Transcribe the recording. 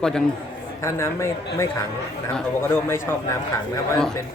ก็ยัง ถ้าน้ำไม่ขังนะครับอะโวคาโดไม่ชอบน้ำขังนะครับเพราะมันเป็น